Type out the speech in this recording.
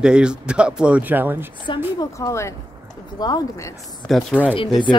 Days to upload challenge. Some people call it Vlogmas. That's right, they do.